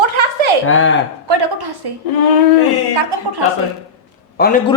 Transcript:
কোঠা আছে? হ্যাঁ। কয়টা কোঠা আছে? কার কার কোঠা আছে? অনেকগুলো।